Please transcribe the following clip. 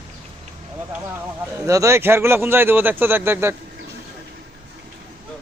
দাদা, এই খেরগুলো কোন জায়গায় দেবো? দেখ তো, দেখ দেখ দেখ।